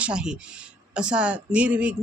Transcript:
आहे. असा निर्विघ्न.